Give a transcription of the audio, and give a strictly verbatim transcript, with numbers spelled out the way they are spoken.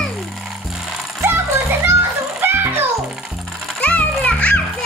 That was an awesome battle! That was an awesome.